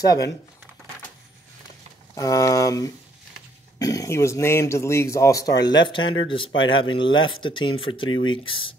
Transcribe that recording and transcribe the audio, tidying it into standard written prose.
He was named the league's all-star left-hander despite having left the team for 3 weeks.